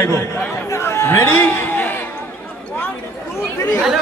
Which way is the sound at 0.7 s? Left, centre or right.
Left.